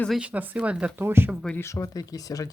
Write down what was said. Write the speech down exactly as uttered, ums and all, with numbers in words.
Фізична сила для того, щоб вирішувати якісь життєві.